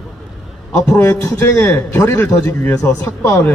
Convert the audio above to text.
앞으로의 투쟁의 결의를 다지기 위해서 삭발을.